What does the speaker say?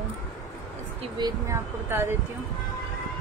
इसकी वेट मैं आपको बता देती हूँ।